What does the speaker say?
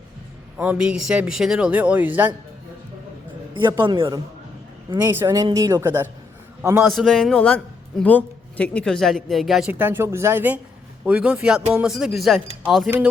Ama bilgisayar bir şeyler oluyor, o yüzden yapamıyorum. Neyse, önemli değil o kadar. Ama asıl önemli olan bu teknik özellikleri. Gerçekten çok güzel ve uygun fiyatlı olması da güzel. 6900.